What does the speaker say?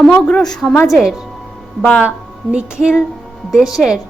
সমগ্র সমাজের বা নিখিল দেশের।